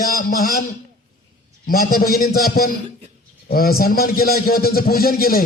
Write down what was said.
या महान माता भगिनींचा आपण सन्मान केला किंवा त्यांचं पूजन केलंय.